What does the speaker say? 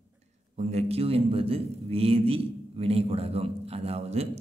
இங்கே Q என்பது வேதி வினைகுணகம், அதாவது